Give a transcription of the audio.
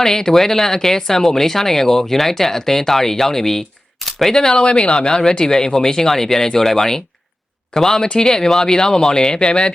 နဲ့တပွဲတလန်အကဲဆန်းဖို့မလေးရှားနိုင်ငံကို United အသင်းသားတွေရောက်နေပြီးပရိသတ်များလုံးပဲမင်္ဂလာများ Red TV Information ကနေပြန်လည်ကြိုလိုက်ပါတယ်။ကမ္ဘာမထီတဲ့မြန်မာပြည်သားမောင်မောင်လင်ပြိုင်ပွဲ။